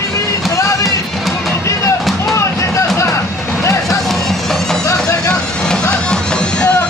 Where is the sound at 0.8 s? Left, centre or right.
Centre.